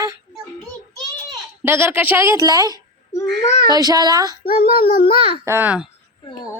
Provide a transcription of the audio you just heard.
डगर कशाला घेतलाय? कशाला? हा.